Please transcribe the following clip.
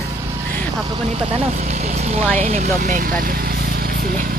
आप लोगों को नहीं पता ना, वो आया ही नहीं ब्लॉग में एक बार भी, इसीलिए।